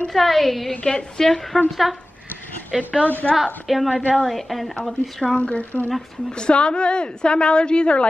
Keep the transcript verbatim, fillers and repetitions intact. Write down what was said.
Once I get sick from stuff, it builds up in my belly and I'll be stronger for the next time I get sick. Some, some allergies are like